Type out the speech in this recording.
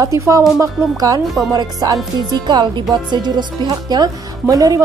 Latheefa memaklumkan pemeriksaan fizikal dibuat sejurus pihaknya menerima